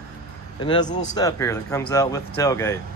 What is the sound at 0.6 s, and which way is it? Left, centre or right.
Speech, centre.